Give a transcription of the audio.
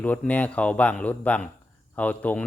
หลุดแน่ เข้าบ้างหลุดบ้าง เข้าตรง